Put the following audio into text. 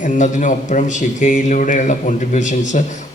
എന്നതിനൊപ്പം ശിഖയിലൂടെയുള്ള കോൺട്രിബ്യൂഷൻസ്.